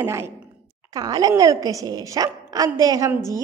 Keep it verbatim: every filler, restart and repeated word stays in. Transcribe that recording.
കാലങ്ങൾക്ക് ശേഷം അദ്ദേഹം.